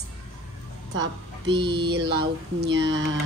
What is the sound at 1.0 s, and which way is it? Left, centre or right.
Speech, right.